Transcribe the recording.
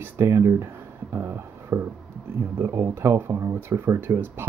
Standard for the old telephone, or what's referred to as